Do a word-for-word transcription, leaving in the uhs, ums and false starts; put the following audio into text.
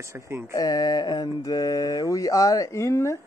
I think. Uh, and uh, we are in.